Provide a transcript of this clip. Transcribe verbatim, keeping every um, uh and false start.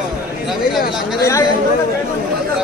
Ravi Ravi.